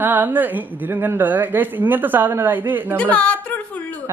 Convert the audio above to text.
അന്ന് ഇതിലും ഇങ്ങനെ ഉണ്ടോ? ഗൈസ്, ഇങ്ങനത്തെ സാധനം ദാ ഇത് നമ്മള് മാത്രമേ ഫുള്ള്.